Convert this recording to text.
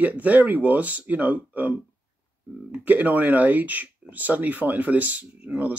Yet there he was, you know, getting on in age, suddenly fighting for this rather